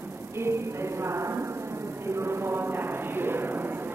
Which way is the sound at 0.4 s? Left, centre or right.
Right.